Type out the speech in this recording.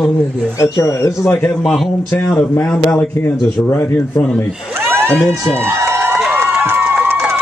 With you. That's right. This is like having my hometown of Mound Valley, Kansas, right here in front of me. And then some.